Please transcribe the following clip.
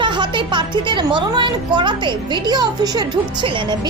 হাতে প্রার্থীদের মনোনয়ন করাতে বিডিও অফিসে ঢুকছিলেন।